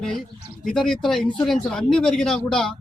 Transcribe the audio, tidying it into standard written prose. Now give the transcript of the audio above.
ఇతర ఇతర ఇన్సూరెన్స్ అన్నీ పెరిగినా కూడా.